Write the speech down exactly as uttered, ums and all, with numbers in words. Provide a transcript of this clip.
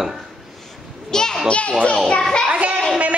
Yeah, yeah, yeah. OK，妹妹。